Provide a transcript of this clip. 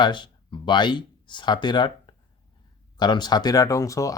By 7-এর 8, কারণ 7-এর 8 অংশ।